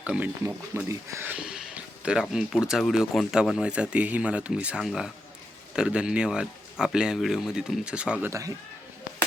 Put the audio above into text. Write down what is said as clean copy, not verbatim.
Comment बॉक्समध्ये. तर आपण पुढचा व्हिडिओ कोणता बनवायचा तेही मला तुम्ही सांगा. तर धन्यवाद. आपल्या या व्हिडिओमध्ये तुमचं स्वागत आहे.